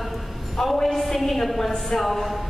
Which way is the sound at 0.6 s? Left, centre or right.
Centre.